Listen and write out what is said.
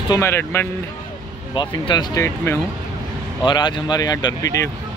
तो मैं Redmond Washington state में हूँ और आज हमारे यहाँ डर्बी डे।